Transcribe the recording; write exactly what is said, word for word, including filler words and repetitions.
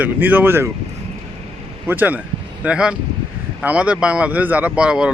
নীরব হয়ে যাবো, বুঝছেন? এখন আমাদের বাংলাদেশে যারা বড় বড়।